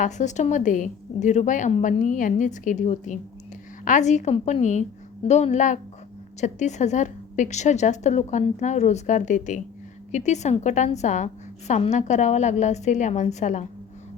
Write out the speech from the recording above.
1966मध्ये धीरूभाई अंबानी यांनीच केली होती. आज ही कंपनी 2,36,000पेक्षा जास्त लोकांना रोजगार देते. किती संकटांचा सामना करावा लागला असेल या माणसाला.